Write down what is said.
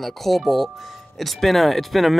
The Cobalt. It's been a